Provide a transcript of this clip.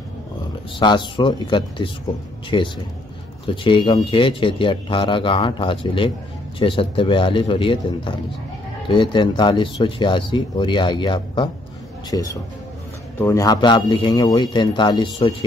और 731 को 6 से, तो 6 एकम 6, 6 3 18 का 8 हासिल 1, 6 7 42 और ये 43, तो ये 4386 और ये आ गया आपका 600। तो यहाँ पे आप लिखेंगे वही 4386।